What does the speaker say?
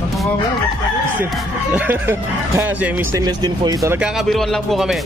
Semi-stainless din po ito. Nagkakabiruan lang po kami.